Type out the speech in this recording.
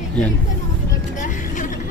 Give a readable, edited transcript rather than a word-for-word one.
Yan.